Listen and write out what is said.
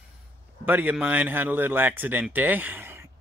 Buddy of mine had a little accidente.